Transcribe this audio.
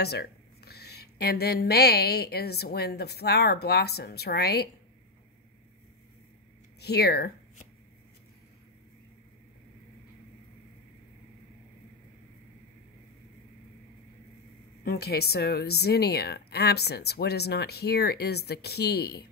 Desert. And then May is when the flower blossoms, right? Here. Okay, so zinnia, absence. What is not here is the key.